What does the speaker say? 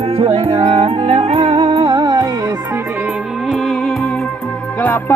ช่วยงานแล้วอ้ายสิหนี กลับ